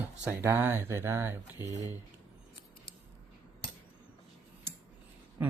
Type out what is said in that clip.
ใส่ได้ใส่ได้ โอเค